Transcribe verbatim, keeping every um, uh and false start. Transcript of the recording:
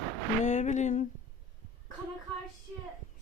Ne bileyim. Kana karşı.